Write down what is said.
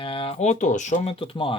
Отож, що ми тут маємо?